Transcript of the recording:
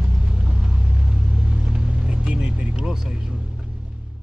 Pe tine e periculos aici, nu?